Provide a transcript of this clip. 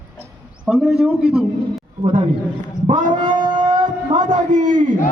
અંગ્રેજે એવું કીધું, વધાવી, ભારત માતા કી.